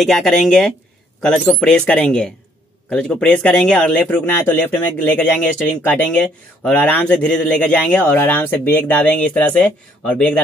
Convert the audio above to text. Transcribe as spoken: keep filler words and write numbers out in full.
क्या करेंगे, क्लच को प्रेस करेंगे, क्लच को प्रेस करेंगे और लेफ्ट रुकना है तो लेफ्ट में लेकर जाएंगे, स्टीयरिंग काटेंगे और आराम से धीरे धीरे लेकर जाएंगे और आराम से ब्रेक दाबेंगे इस तरह से। और ब्रेक।